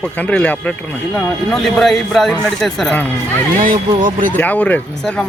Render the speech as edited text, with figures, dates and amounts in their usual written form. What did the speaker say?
ಕನ್ರಿ ಇಲ್ಲಿ ಆಪ್ರೇಟರ್ನ. ಇನ್ನೊಂದು ಇಬ್ಬರು ಇಬ್ರು ಆದ್ರೆ ನಡೀತೈತೆ ಸರ್. ಇನ್ನೂ ಒಬ್ರು. ಯಾವ ಊರು? ಸರ್, ನಮ್ಮ.